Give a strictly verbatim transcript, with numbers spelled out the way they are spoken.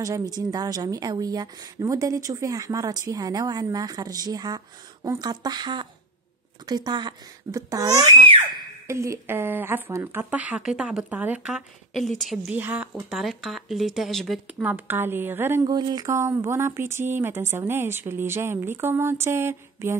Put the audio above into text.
مئتين درجة مئوية. المدة اللي تشوفيها احمرت فيها نوعا ما خرجيها ونقطعها قطع بالطريقة اللي آه عفوا نقطعها قطع بالطريقة اللي تحبيها والطريقة اللي تعجبك. ما بقالي غير نقول لكم bon appétit، ما تنسوناش في les j'aime، les commentaires bien.